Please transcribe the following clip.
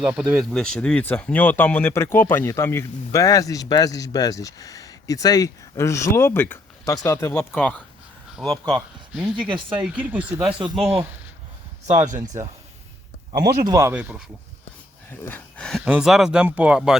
Подивись ближче, дивіться, в нього там вони прикопані, там їх безліч, безліч, безліч. І цей жлобик, так сказати, в лапках, мені тільки з цієї кількості дасть одного саджанця. А може, два випрошу. Ну, зараз будемо побачити.